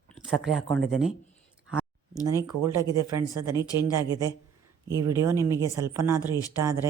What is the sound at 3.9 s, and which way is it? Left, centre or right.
Speech, centre.